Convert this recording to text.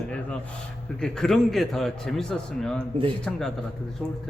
그래서 그렇게 그런 게 더 재밌었으면 네. 시청자들한테도 좋을 텐데.